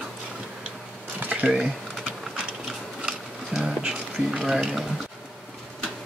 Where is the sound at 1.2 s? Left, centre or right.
Right.